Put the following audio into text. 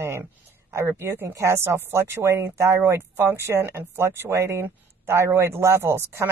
Name. I rebuke and cast off fluctuating thyroid function and fluctuating thyroid levels. Come